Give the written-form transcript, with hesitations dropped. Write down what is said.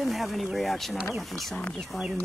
Didn't have any reaction. I don't know if you saw him just biting.